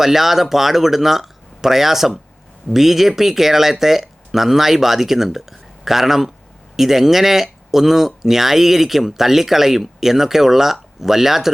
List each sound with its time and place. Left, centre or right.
0.0 s speech: centre